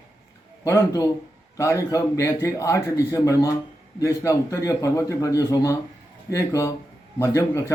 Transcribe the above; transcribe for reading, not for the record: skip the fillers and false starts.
પરંતુ તારીખ 2થી 8 ડિસેમ્બરમાં દેશના ઉત્તરીય પર્વતીય પ્રદેશોમાં એક મધ્યમ કક્ષા.